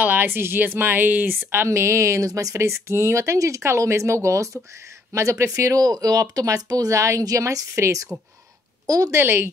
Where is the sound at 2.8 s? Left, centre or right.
Right.